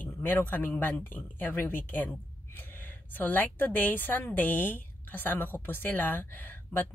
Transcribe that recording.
Meron kaming bonding every weekend. So like today, Sunday, kasama ko po sila. But